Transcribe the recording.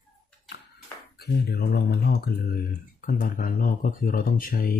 โอเค เดี๋ยวเราลองมาลอกกันเลย ขั้นตอนการลอกก็คือเราต้องใช้